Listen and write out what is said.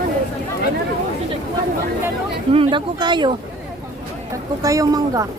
Dagko kayo. Dagko kayo mangga.